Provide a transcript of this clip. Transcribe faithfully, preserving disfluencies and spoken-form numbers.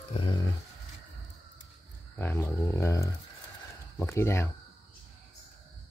À, và mận uh, mật thúy đào.